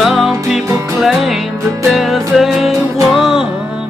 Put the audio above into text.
Some people claim that there's a woman.